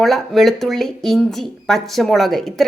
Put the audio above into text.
വെളുത്തുള്ളി, ഇഞ്ചി, പച്ചമുളക് ഇത്ര.